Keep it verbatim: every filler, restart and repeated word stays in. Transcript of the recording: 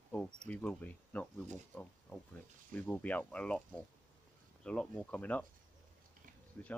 Or we will be. Not we will. Oh, I'll put it. We will be out a lot more. There's a lot more coming up to the channel.